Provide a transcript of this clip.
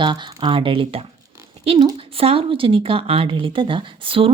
ಆಡಳಿತ. ಇನ್ನು ಸಾರ್ವಜನಿಕ ಆಡಳಿತದ ಸ್ವರೂಪ.